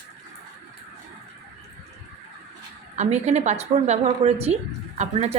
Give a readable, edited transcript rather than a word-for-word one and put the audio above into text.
আমি এখানে পাঁচফোড়ন ব্যবহার করেছি, আপনারা।